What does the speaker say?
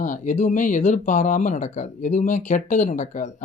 எதுவுமே எதிர்பாராமல் நடக்காது, எதுவுமே கெட்டது நடக்காது.